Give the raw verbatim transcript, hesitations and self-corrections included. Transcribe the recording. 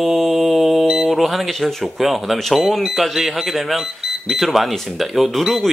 하는 게 제일 좋고요. 그 다음에 저온까지 하게 되면 밑으로 많이 있습니다. 요 누르고.